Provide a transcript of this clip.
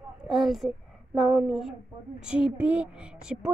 Elzy, Naomi, Chipi și.